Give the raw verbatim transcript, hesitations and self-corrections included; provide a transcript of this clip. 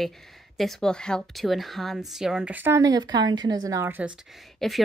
This will help to enhance your understanding of Carrington as an artist if you're